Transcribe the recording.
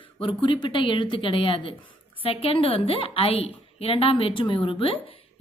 ஒரு குறிப்பிட்ட எழுத்து கிடையாது. செகண்ட் வந்து ஐ, இரண்டாம் வேற்றுமை உருபு.